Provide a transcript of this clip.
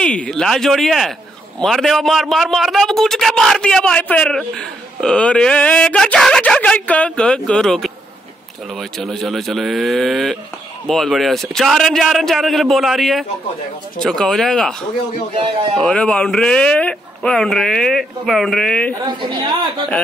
Last जोड़ी है, मार दे, मार मार मार दे, कुछ के मार दिया भाई फिर। अरे गचा गचा रोक। चलो भाई चलो चलो चलो, बहुत बढ़िया। 4 run 4 run 4 run के लिए बॉल आ रही है, चौका हो जाएगा। अरे boundary boundary boundary.